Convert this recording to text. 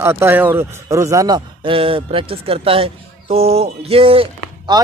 आता है और रोज़ाना प्रैक्टिस करता है। तो ये।